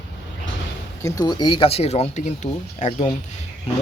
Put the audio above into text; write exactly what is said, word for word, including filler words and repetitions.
কিন্তু এই গাছের রঙটি কিন্তু একদম।